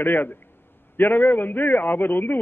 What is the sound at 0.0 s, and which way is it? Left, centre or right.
A man's voice, left.